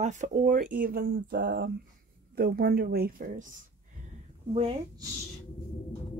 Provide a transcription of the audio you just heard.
Or even the Wonder Wafers, which